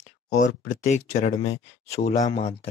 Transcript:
और प्रत्येक चरण में 16 मात्रा।